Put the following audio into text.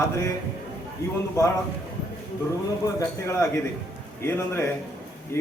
ಆದರೆ ಈ ಒಂದು ಬಹಳ ದುರ್ಲಭ ಘಟನೆಗಳಾಗಿದೆ. ಏನಂದರೆ, ಈ